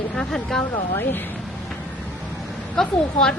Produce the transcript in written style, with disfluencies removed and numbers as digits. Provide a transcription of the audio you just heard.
5,900 ก็ full course.